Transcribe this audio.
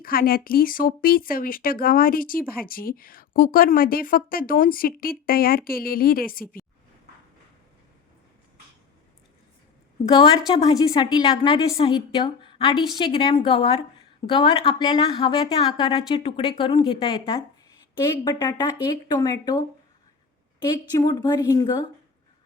खाण्यातली सोपी चविष्ट गवारीची भाजी कुकरमध्ये फक्त 2 शिट्टीत तयार केलेली रेसिपी. गवारच्या भाजीसाठी लागणारे साहित्य: 250 ग्रॅम गवार. गवार आपल्याला हव्या त्या आकाराचे तुकडे करून घेता येतात. 1 बटाटा, 1 टोमॅटो, 1 चिमूटभर हिंग.